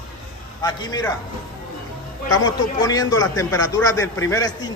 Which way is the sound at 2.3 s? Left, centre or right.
Centre.